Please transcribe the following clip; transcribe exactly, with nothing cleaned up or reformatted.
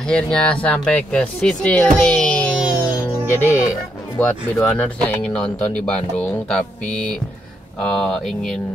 Akhirnya sampai ke Citylink. Jadi buat Biduaners yang ingin nonton di Bandung tapi uh, ingin.